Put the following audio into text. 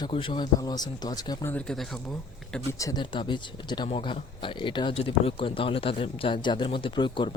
আশা করি সবাই ভালো আছেন। তো আজকে আপনাদেরকে দেখাবো একটা বিচ্ছেদের তাবিজ, যেটা মঘা। আর এটা যদি প্রয়োগ করেন তাহলে যাদের মধ্যে প্রয়োগ করবেন।